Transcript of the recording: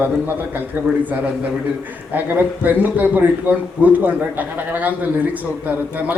ಅದನ್ನ ಮಾತ್ರ ಕಲ್ತ್ಕೊಬೇಡಿ ಸರ್ ಅಂತ ಬಿಟ್ಟು. ಯಾಕಂದರೆ ಪೆನ್ನು ಪೇಪರ್ ಇಟ್ಕೊಂಡು ಕೂತ್ಕೊಂಡ್ರೆ ಟಕ ಟಕ ಟಕ ಅಂತ ಲಿರಿಕ್ಸ್ ಹೋಗ್ತಾ ಇರುತ್ತೆ.